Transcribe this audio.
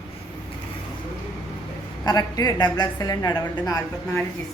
Correct XXL അളവുണ്ട്. 44.